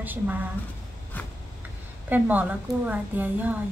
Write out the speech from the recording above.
Tab sis mas pheej mom los kuj hais tias yog.